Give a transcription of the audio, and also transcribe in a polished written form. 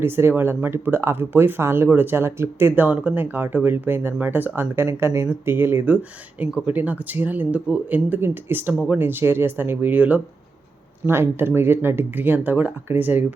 ఇసిరేవాళ్ళు అనమాట. ఇప్పుడు అవి పోయి ఫ్యాన్లు కూడా వచ్చాయి. అలా క్లిప్ తీద్దాం అనుకున్నా ఇంకా ఆటో వెళ్ళిపోయిందనమాట. సో, అందుకని ఇంకా నేను తీయలేదు. ఇంకొకటి నాకు చీరలు ఎందుకు ఎందుకు ఇష్టమో కూడా నేను షేర్ చేస్తాను ఈ వీడియోలో. నా ఇంటర్మీడియట్, నా డిగ్రీ అంతా కూడా అక్కడే జరిగిపోయింది.